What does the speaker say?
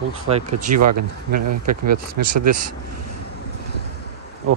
Looks like a G-Wagon, как это, Mercedes.